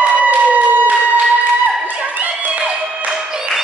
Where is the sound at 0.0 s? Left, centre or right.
Right.